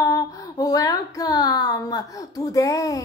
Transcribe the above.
Welcome. Today.